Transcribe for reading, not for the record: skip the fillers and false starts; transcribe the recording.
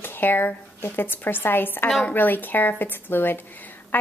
Care if it's precise. I don't really care if it's fluid.